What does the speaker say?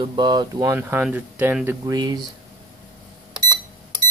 About 110 degrees.